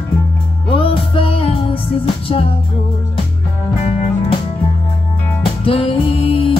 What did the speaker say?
Oh, fast as a child grows. Day.